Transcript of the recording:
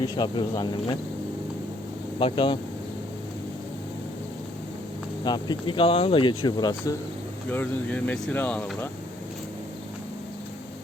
İş yapıyoruz annemle. Bakalım. Ya piknik alanı da geçiyor burası. Gördüğünüz gibi mesire alanı bura.